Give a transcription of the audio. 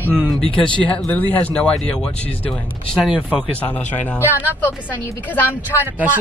Because she literally has no idea what she's doing. She's not even focused on us right now. Yeah, I'm not focused on you because I'm trying to plot